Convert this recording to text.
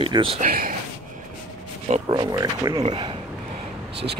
Just up wrong way. Wait a minute. Is this